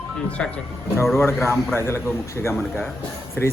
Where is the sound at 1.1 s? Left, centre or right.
Left.